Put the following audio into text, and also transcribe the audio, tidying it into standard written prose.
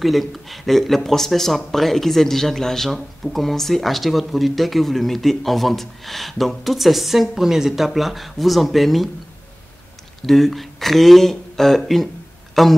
Que les prospects soient prêts et qu'ils aient déjà de l'argent pour commencer à acheter votre produit dès que vous le mettez en vente. Donc, toutes ces 5 premières étapes-là vous ont permis de créer un